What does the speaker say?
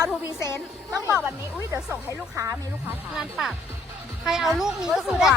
To present ต้องบอกแบบนี้ อุ้ยเดี๋ยวส่งให้ลูกค้า มีลูกค้าถาม งานปัก ใครเอาลูกนี้ก็คือได้